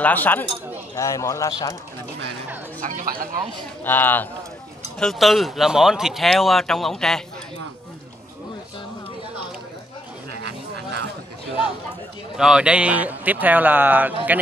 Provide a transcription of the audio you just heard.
Lá sắn. Đây món lá sắn. Thứ tư là món thịt heo trong ống tre. Rồi đây tiếp theo là cái này.